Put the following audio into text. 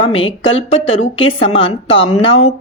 में कल्पतरु के समान कामनाओं।